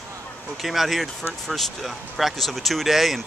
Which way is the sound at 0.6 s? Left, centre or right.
Centre.